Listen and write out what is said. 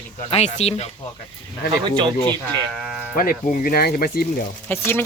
เอาให้ซิม ให้ได้ปรุงอยู่ ว่าได้ปรุงอยู่นางจะมาซิมเดี๋ยว ให้ซิม